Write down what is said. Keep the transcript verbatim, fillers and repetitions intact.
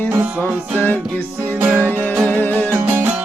İnsan sevgisine.